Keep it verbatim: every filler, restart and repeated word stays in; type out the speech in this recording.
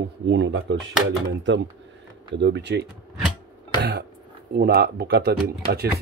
unu, dacă îl și alimentăm, că de obicei una bucată din acest.